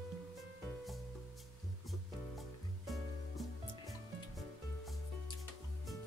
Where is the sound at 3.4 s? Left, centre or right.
Centre.